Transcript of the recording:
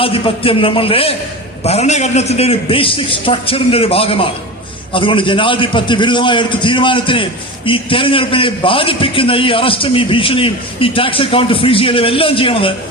ജനാധിപത്യം നമ്മളുടെ ഭരണഘടനത്തിന്റെ ഒരു ബേസിക് സ്ട്രക്ചറിന്റെ ഒരു ഭാഗമാണ്. അതുകൊണ്ട് ജനാധിപത്യ വിരുദ്ധമായ ഒരു തീരുമാനത്തിന്, ഈ തെരഞ്ഞെടുപ്പിനെ ബാധിപ്പിക്കുന്ന ഈ അറസ്റ്റും ഈ ഭീഷണിയും ഈ tax account freeze ചെയ്യലും എല്ലാം ചെയ്യണത്.